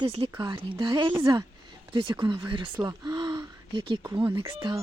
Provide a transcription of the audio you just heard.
З лікарні, да, Ельза? Подивись, як вона виросла. А, який коник став.